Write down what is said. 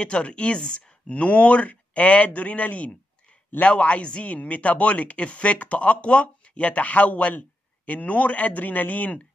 Is noradrenaline. لو عايزين metabolic effect أقوى يتحول النور ادرينالين.